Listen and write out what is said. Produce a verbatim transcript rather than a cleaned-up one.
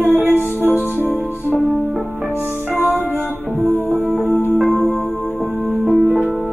Άλλες τόσες σ' αγαπώ.